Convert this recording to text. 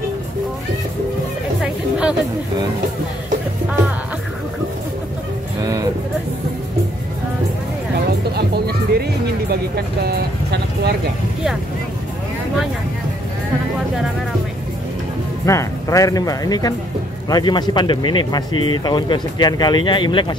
Oh, excited banget. Aku gugup. Terus gimana ya? Kalau untuk angpaunya sendiri ingin dibagikan ke sanak keluarga? Iya, semuanya. Sanak keluarga rame-rame. Nah, terakhir nih Mbak, ini kan lagi masih pandemi nih, masih tahun kesekian kalinya Imlek masih.